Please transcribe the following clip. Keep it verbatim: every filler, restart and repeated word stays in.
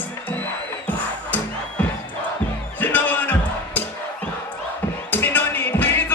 She no want no. Me no need reason.